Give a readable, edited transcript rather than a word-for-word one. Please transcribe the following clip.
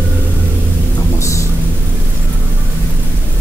Amos.